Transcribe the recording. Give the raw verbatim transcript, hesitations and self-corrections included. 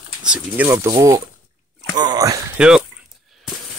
Let's see if we can get him up the hole. Oh, yep.